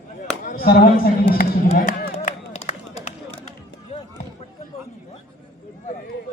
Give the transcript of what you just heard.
सर्वांसाठी विशेष सूचना आहे.